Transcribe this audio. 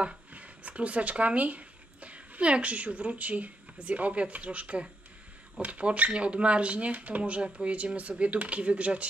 Z kluseczkami. No jak Krzysiu wróci, zje obiad, troszkę odpocznie, odmarznie, to może pojedziemy sobie dupki wygrzać.